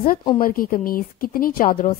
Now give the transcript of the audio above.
हज़रत उमर की कमीज़ कितनी चादरों।